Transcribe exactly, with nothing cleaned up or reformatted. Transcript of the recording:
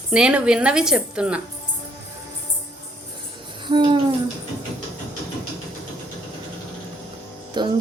నేను విన్నవి చెప్తున్నా.